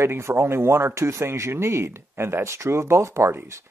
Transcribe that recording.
For only one or two things you need, and that's true of both parties.